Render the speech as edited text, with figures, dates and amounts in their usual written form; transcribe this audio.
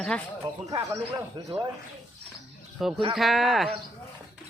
นะคะ ขอบคุณค่ากันลูกแล้วสวย ขอบคุณค่ะ